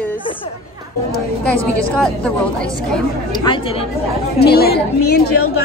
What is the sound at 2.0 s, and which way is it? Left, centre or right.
Speech, centre.